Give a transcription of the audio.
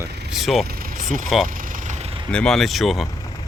Все, суха. Нема нічого.